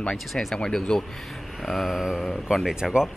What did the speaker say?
Bánh chiếc xe ra ngoài đường rồi. Còn để trả góp.